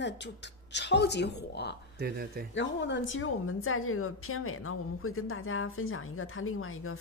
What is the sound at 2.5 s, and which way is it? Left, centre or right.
A woman's voice, left.